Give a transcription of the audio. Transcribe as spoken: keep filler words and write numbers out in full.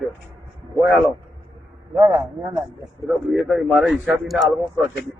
કોઈ હાલો. એ તો એ તો મારે હિસાબીને હાલવું પડશે.